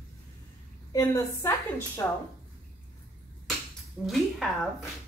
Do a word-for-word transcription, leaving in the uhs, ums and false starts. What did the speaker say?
In the second shell, we have